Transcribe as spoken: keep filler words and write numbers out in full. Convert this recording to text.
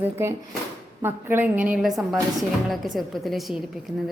ഇതൊക്കെ മക്കളെ ഇങ്ങനെയുള്ള സമ്പാദ്യശീലങ്ങളൊക്കെ ചെറുപ്പത്തിലേ ശീലിപ്പിക്കുന്നത്.